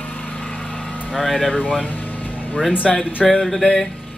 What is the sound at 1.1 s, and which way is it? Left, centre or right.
Speech, centre.